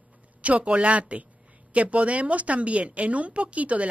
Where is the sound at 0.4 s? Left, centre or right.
Right.